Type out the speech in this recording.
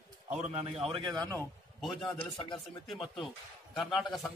ಅವರಿಗೆ ನಾನು ಬಹುಜನ ದಲಿತ ಸಂಘರ್ಷ ಸಮಿತಿ ಮತ್ತು ಕರ್ನಾಟಕ ಸಂಘ.